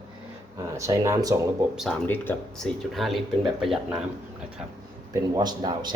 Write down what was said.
ใช้น้ำ2ระบบ 3 ลิตรกับ 4.5 ลิตร เป็นแบบประหยัดน้ำนะครับ เป็น wash down.